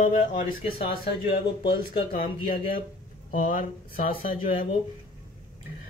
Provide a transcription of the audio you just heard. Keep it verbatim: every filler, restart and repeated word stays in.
हुआ है और इसके साथ साथ जो है वो पर्ल्स का काम किया गया और साथ साथ जो है वो।